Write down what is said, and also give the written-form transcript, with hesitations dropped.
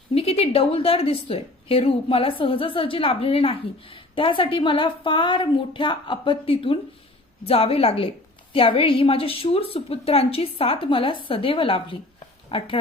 मी किती डौलदार दिसतोय. हे रूप मला सहजासहजी लाभलेले नाही. त्यासाठी मला फार मोठ्या आपत्तीतून जावे लागले. त्यावेळी माझ्या शूर सुपुत्रांची साथ मला सदैव लाभली. 18.